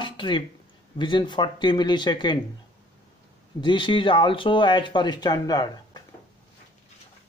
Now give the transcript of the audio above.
Trip within 40 milliseconds. This is also as per standard.